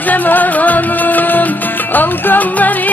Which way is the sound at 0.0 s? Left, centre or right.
Left.